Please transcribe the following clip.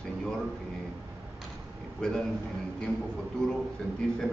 Señor, que puedan en el tiempo futuro sentirse.